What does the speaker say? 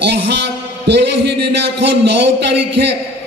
অহা পৰহি দিনাখন 9 তাৰিখে।